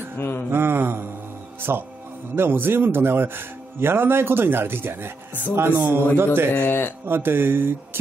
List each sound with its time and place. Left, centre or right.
0.2 s speech: left
0.5 s mantra: right
1.6 s speech: right
6.5 s speech: left
7.1 s speech: right